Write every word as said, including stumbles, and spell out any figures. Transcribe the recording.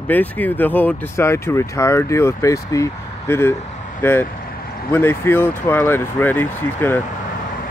Basically, the whole decide to retire deal is basically that it, that when they feel Twilight is ready, she's gonna.